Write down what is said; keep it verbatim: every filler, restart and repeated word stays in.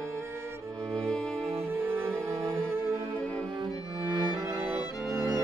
(no speech)